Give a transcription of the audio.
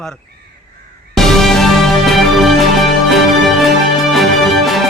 मार।